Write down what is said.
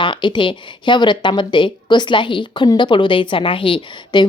इथे ह्या व्रतामध्ये कसलाही खंड पडू द्यायचा नाही. तेव्हा.